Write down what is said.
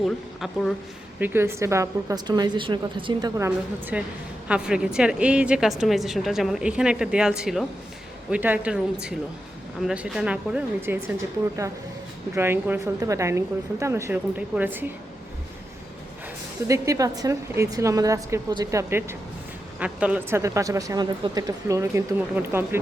ফুল। আপুর রিকোয়েস্টে বা আপুর কাস্টমাইজেশনের কথা চিন্তা করে আমরা হচ্ছে হাফ রেখেছি। আর এই যে কাস্টমাইজেশনটা, যেমন এখানে একটা দেয়াল ছিল, ওইটা একটা রুম ছিল, আমরা সেটা না করে উনি চেয়েছেন যে পুরোটা ড্রয়িং করে ফেলতে বা ডাইনিং করে ফেলতে, আমরা সেরকমটাই করেছি। তো দেখতেই পাচ্ছেন, এই ছিল আমাদের আজকের প্রজেক্ট আপডেট। আটতলার ছাদের পাশাপাশি আমাদের প্রত্যেকটা ফ্লোরও কিন্তু মোটামুটি কমপ্লিট।